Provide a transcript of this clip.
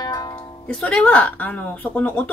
で、それは、そこの音